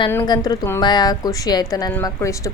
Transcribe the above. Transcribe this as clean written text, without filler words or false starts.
ನನಗಂತೂ ತುಂಬ ಖುಷಿ ಆಯಿತು ನನ್ನ ಮಕ್ಕಳು ಇಷ್ಟು.